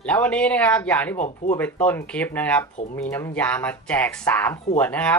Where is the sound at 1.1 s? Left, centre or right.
Left.